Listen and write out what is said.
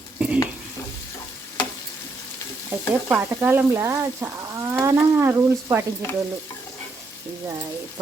అయితే పాతకాలంలో చాలా రూల్స్ పాటించేటోళ్ళు. ఇక.